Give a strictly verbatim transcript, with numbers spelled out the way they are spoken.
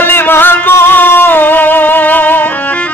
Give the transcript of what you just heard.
वांगू।